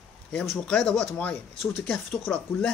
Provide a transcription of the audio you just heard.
هي مش مقيدة بوقت معين، سورة الكهف تقرأ كلها.